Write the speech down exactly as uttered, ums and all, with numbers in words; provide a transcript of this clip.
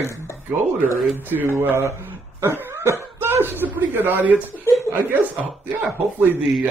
Goad her into. Uh, she's a pretty good audience, I guess. Uh, yeah, hopefully the.